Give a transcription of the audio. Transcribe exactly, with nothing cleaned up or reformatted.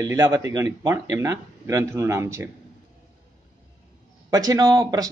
લીલાવતી ગણિત પણ એમના ગ્રંથનું નામ છે. પછીનો પ્રશ્ન.